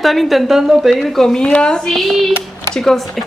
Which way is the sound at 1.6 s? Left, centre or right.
Centre.